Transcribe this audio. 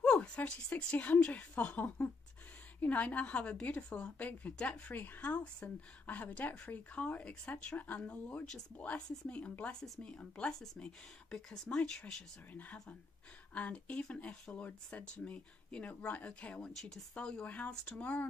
Whoo, 30, 60, 100 fold. You know, I now have a beautiful, big debt-free house, and I have a debt-free car, etc. And the Lord just blesses me and blesses me and blesses me because my treasures are in heaven. And even if the Lord said to me, you know, right, okay, I want you to sell your house tomorrow.